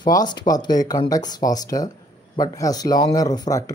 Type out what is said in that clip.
Fast pathway conducts faster but has longer refractory